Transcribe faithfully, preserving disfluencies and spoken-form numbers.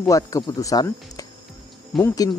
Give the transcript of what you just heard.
Buat keputusan, mungkin.